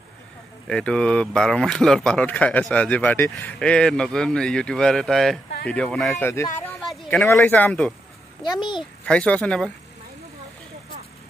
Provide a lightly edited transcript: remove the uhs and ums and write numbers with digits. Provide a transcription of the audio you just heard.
এইটো 12 মাইলৰ পাৰত খাই আছে আজি পাৰ্টি। এই নতুন ইউটিউবাৰ এটাই ভিডিঅ' বনাই আছে আজি। কেনেকুৱা লাগিছে আমটো? Yummy. খাই চোৱাচোন এবাৰ।